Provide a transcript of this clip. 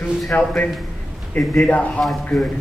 Troops helping, it did our heart good.